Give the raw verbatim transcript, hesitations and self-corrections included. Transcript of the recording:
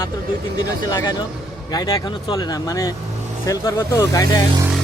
মাত্র দুই তিন দিন হয়েছে লাগানো, গাড়িটা এখনো চলে না, মানে সেল করবো তো গাড়িটা।